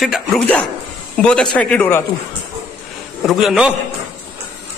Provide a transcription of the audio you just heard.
रुक जा, बहुत एक्साइटेड हो रहा तू, रुक जा। नो।